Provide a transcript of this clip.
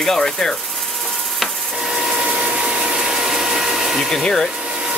You go right there. You can hear it.